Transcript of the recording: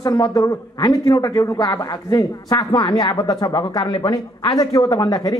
मजदुरहरू हामी तिनवटा ट्रेड युनियनको चाहिँ साथमा हामी आबद्ध छ भएको कारणले पनि आज के हो त भन्दाखेरि।